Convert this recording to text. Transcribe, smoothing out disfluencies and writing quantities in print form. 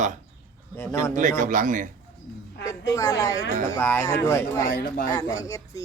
แน่นอน เลขกับหลังนี่ เป็นตัวอะไร ระบายให้ด้วย ระบายระบายก่อน FC.